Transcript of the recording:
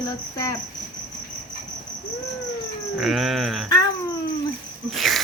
รสแซ่บ อ้ำ.